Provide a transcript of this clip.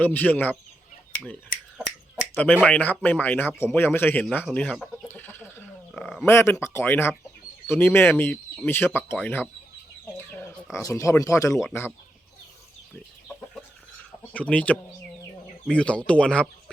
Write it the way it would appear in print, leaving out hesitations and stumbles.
เริ่มเชื่องนะครับ นี่ แต่ใหม่ๆนะครับใหม่ๆนะครับ ผมก็ยังไม่เคยเห็นนะตรงนี้ครับ แม่เป็นปักก๋อยนะครับ ตัวนี้แม่มีเชื้อปักก๋อยนะครับ ส่วนพ่อเป็นพ่อจรวดนะครับ นี่ ชุดนี้จะ มีอยู่สองตัวนะครับ